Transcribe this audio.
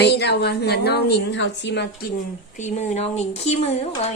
ນີ້ລາວວ່າเฮือนน้องหนิง เฮาสิมากินฝีมือน้องหนิง ขี้มือ ว่า